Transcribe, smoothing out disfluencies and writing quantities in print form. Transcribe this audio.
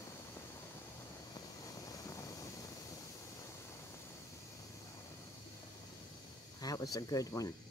That was a good one.